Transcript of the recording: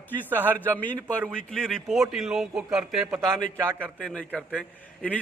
की शहर जमीन पर वीकली रिपोर्ट इन लोगों को करते हैं, पता नहीं क्या करते नहीं करते। इन्हीं।